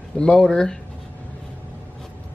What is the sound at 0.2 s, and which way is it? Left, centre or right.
Speech, centre.